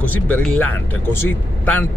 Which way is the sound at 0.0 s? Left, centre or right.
Centre.